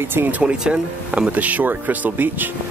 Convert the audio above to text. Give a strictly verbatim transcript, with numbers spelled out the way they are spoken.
eighteenth, twenty ten. I'm at the shore at Crystal Beach.